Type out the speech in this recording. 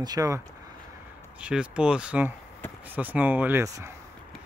Сначала через полосу соснового леса.